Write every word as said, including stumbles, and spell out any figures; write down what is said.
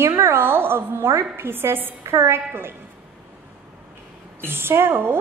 Numeral of more pieces correctly. So,